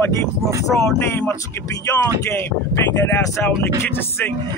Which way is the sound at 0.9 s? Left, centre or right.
Left.